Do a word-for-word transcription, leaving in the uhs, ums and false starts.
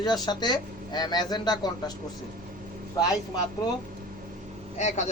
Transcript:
সাথে magenta contrast করছে। Price মাত্র এক হাজার।